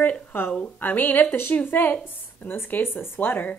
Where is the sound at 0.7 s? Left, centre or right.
Left.